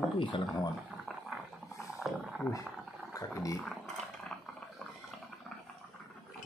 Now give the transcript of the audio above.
อุ้ย กำลังฮ้อน อุ้ย คักอีหลี